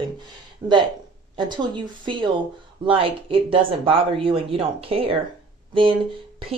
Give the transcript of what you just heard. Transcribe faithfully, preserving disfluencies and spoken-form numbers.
That until you feel like it doesn't bother you and you don't care, then